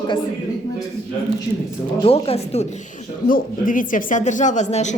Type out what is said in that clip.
Беріть на експертизу лічильник, це ваш Доказ тут. Ну, дивіться, вся держава знає, що.